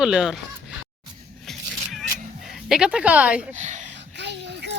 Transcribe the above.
বলে ওর এই কথা কয়।